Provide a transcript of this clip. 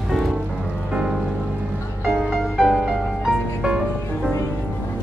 (no speech)